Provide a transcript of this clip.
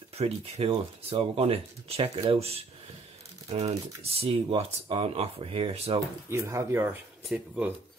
Pretty cool. So we're going to check it out and see what's on offer here. So you have your typical